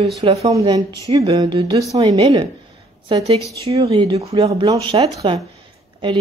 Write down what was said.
Sous la forme d'un tube de 200 ml. Sa texture est de couleur blanchâtre. Elle